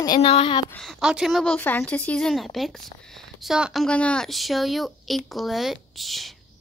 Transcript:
And now I have all tameable fantasies and epics. So I'm gonna show you a glitch.